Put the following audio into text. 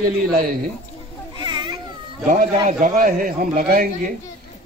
के लिए लाए हैं। जहाँ जहाँ जगह है हम लगाएंगे।